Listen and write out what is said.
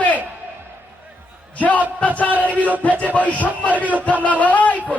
যে অত্যাচারের বিরুদ্ধে, যে বৈষম্যের বিরুদ্ধে আমরা লড়াই।